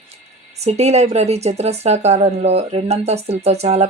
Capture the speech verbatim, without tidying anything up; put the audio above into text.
City library చతురస్రాకారంలో రెండంతస్తులతో చాలా.